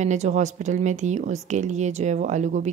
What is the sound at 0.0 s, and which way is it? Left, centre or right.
A woman's voice, right.